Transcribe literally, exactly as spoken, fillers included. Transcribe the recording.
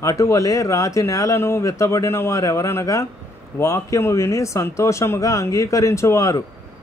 అటువలే రాతి నేలను విత్తబడిన వారెవరనగా వాక్యము విని సంతోషముగా అంగీకరించువారు.